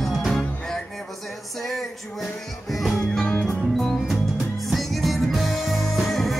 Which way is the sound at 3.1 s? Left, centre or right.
Centre.